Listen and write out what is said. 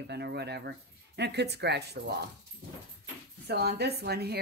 Or whatever. And it could scratch the wall. So on this one here,